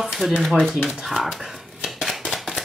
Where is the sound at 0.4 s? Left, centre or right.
Centre.